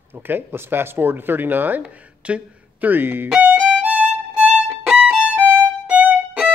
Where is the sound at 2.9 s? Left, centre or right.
Right.